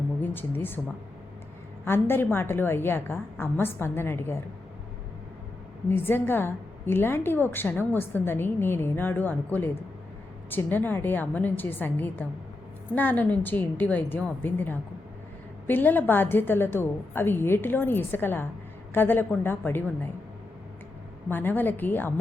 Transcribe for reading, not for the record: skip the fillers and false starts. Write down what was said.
ముగించింది సుమ. అందరి మాటలు అయ్యాక అమ్మ స్పందన అడిగారు. నిజంగా ఇలాంటి ఓ క్షణం వస్తుందని నేనేనాడు అనుకోలేదు. చిన్ననాడే అమ్మ నుంచి సంగీతం, నాన్న నుంచి ఇంటి వైద్యం అబ్బింది నాకు. పిల్లల బాధ్యతలతో అవి ఏటిలోని ఇసుకలా కదలకుండా పడి ఉన్నాయి. మనవలకి అమ్మ.